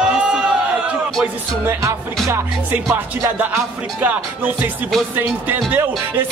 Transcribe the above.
Isso é de pois isso não é África, sem partilha da África. Não sei se você entendeu.